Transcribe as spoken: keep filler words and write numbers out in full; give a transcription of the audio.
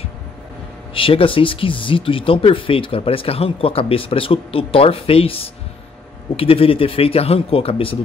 Chega a ser esquisito de tão perfeito, cara. Parece que arrancou a cabeça. Parece que o, o Thor fez o que deveria ter feito e arrancou a cabeça do